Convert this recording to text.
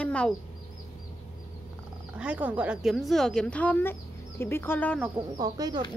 Màu, hay còn gọi là kiếm dừa, kiếm thơm đấy. Thì bicolor nó cũng có cây đột.